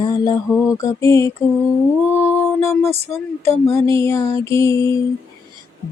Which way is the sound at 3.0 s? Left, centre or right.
Right.